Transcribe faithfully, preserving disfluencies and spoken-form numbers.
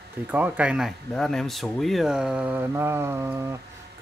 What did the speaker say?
Thì có cây này để anh em sủi uh, nó.